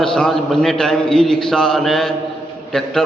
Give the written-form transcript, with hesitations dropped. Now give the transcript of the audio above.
સાંજ બંને ટાઈમ ઈ રિક્ષા અને ટ્રેક્ટર.